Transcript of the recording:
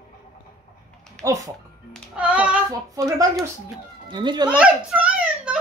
Oh fuck. Fuck, fuck, fuck, revive your... You need your life. I'm trying.